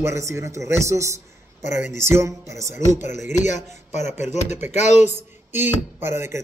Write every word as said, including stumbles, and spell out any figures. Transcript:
Va a recibir nuestros rezos para bendición, para salud, para alegría, para perdón de pecados y para decretar.